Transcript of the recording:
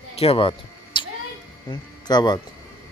क्या बात है? क्या बात?